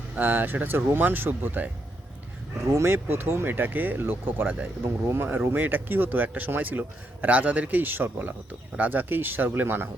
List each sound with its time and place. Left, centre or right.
0.2 s speech: right
2.7 s speech: right